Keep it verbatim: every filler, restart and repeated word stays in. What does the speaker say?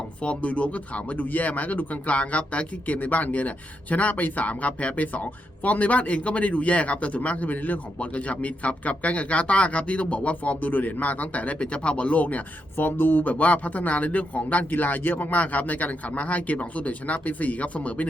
ฟอร์มโดยรวมก็ถามว่าดูแย่ไหมก็ดูกลางๆครับแต่ที่เกมในบ้านเนี่ยเนี่ยชนะไป สาม ครับแพ้ไป สอง ฟอร์มในบ้านเองก็ไม่ได้ดูแย่ครับแต่ส่วนมากจะเป็นในเรื่องของบอลกระชับมิตรครับกับการกับกาตาร์ครับที่ต้องบอกว่าฟอร์มดูโดดเด่นมากตั้งแต่ได้เป็นเจ้าภาพบอลโลกเนี่ยฟอร์มดูแบบว่าพัฒนาในเรื่องของด้านกีฬาเยอะมากๆครับในการแข่งขันมา ห้า เกมหลังสุดเนี่ยชนะไป สี่ ครับเสมอไป